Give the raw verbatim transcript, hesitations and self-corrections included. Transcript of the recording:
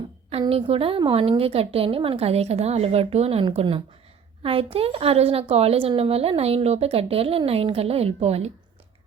అన్నీ కూడా మార్నింగే కట్టేయండి, మనకు అదే కదా అలవాటు అని అనుకున్నాం. అయితే ఆ రోజు నాకు కాలేజ్ ఉండడం వల్ల నైన్ లోపే కట్టేయాలి, నేను నైన్ కల్లా వెళ్ళిపోవాలి.